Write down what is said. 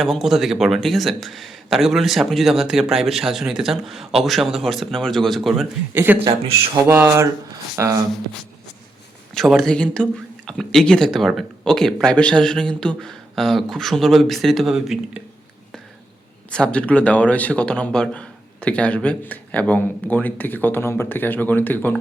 এবং কোথা থেকে পড়বেন, ঠিক আছে? তার আগে বলে নিচ্ছি, আপনি যদি আমাদের থেকে প্রাইভেট সাজেশন নিতে চান, অবশ্যই আমাদের হোয়াটসঅ্যাপ নাম্বার যোগাযোগ করবেন। এক্ষেত্রে আপনি সবার থেকে কিন্তু আপনি এগিয়ে থাকতে পারবেন। ওকে, প্রাইভেট সাজেশনে কিন্তু খুব সুন্দরভাবে বিস্তারিতভাবে সাবজেক্টগুলো দেওয়া রয়েছে, কত নম্বর থেকে আসবে এবং গণিত থেকে কত নম্বর থেকে আসবে, গণিত থেকে কোন।